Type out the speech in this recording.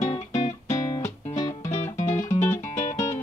(no speech)